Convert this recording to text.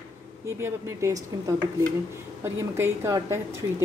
ये भी आप अपने टेस्ट के मुताबिक ले लें। और ये मकई का आटा है 3।